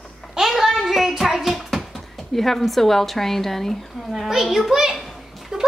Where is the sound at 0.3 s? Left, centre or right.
Centre.